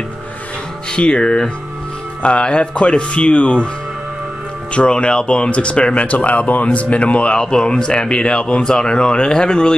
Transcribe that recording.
Here, I have quite a few drone albums, experimental albums, minimal albums, ambient albums, on and on. I haven't really